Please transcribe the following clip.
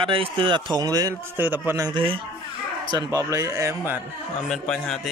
ទេស្ទើរតែធុងទេស្ទើរតែប៉ុណ្្នឹងទេសិនបបលេអែមបាទអត់មានបញ្ហាទេ។